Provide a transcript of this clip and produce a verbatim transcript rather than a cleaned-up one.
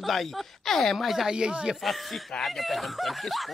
Daí. É, mas aí eles iam falsificado, pernambucano, porque esse povo.